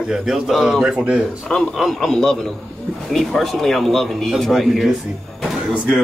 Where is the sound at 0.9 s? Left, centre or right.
Right.